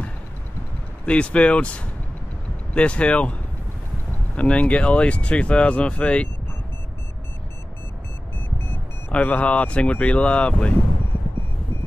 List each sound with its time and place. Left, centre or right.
1.0 s speech: centre
4.4 s speech: centre
9.1 s speech: centre